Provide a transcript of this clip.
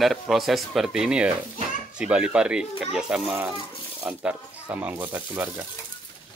Proses seperti ini ya, sibali parri, kerjasama antar sama anggota keluarga.